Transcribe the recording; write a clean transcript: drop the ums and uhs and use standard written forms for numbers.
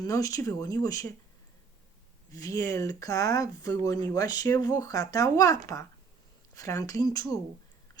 Ciemności wyłoniła się włochata łapa. Franklin czuł,